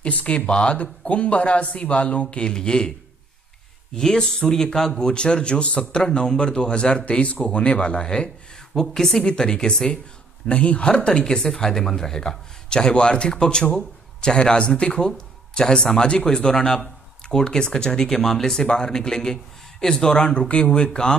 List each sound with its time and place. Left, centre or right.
0.0 s speech: left
0.5 s speech: left
3.9 s speech: centre
8.8 s a woman's voice: centre
9.2 s speech: left
10.4 s speech: left